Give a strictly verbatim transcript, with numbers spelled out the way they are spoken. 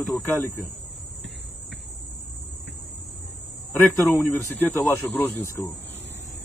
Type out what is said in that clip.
Этого калика. Ректора университета вашего Грозненского.